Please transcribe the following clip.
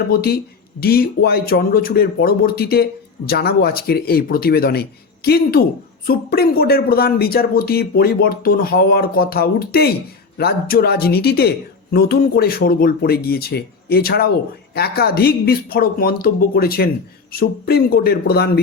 বিচারপতি DY চন্দ্রচূড়ের পরবর্তীতে জানাবো আজকের এই প্রতিবেদনে। কিন্তু সুপ্রিম কোর্টের প্রধান বিচারপতি পরিবর্তন হওয়ার কথা উঠতেই রাজ্য রাজনীতিতে নতুন করে শোরগোল পড়ে গিয়েছে। এছাড়াও একাধিক বিস্ফোরক মন্তব্য করেছেন সুপ্রিম কোর্টের প্রধান।